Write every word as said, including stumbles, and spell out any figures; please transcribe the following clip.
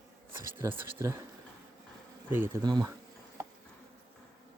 Sıkıştıra sıkıştıra buraya getirdim ama.